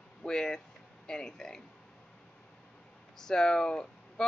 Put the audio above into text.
with anything. So